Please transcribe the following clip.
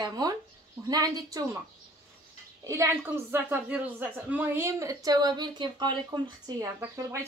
كمون، وهنا عندي الثومه. الا عندكم الزعتر ديروا الزعتر، المهم التوابل كيبقاو لكم الاختيار. داك اللي بغيتو.